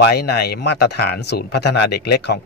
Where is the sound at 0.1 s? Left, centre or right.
Left.